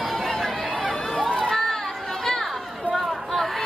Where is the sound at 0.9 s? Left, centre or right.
Left.